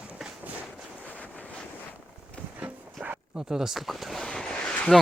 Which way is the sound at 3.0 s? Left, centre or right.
Centre.